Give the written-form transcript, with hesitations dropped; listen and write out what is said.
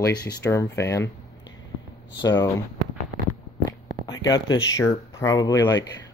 Lacey Sturm fan. So I got this shirt probably like